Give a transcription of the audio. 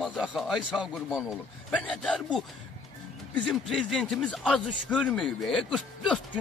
Axı, ay sağ qurban olum. Və nətər bu bizim prezidentimiz az iş görməyib, 44 gün.